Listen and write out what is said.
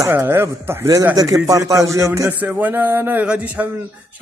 بالضحك. بنادم بدا كي partager. والناس، وأنا غادي شحال.